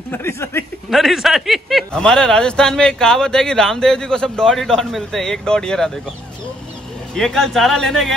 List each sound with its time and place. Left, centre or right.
0.1 s speech: centre
0.8 s speech: centre
7.2 s speech: centre